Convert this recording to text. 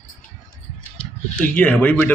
तो ये है भाई।